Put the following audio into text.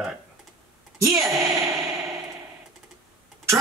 Yeah.